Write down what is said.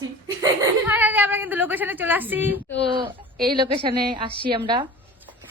Finally আমরা কিন্তু লোকেশনে চলে আসছি। তো এই লোকেশনে আসছি আমরা।